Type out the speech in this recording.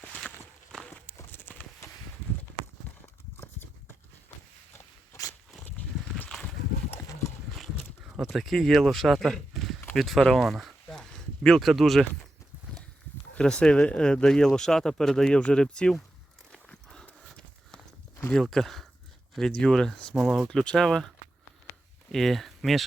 Отакі є лошата від фараона. Білка дуже красиве дає лошата, передає в жеребців. Білка від Юри з Малого Ключева. І Міша.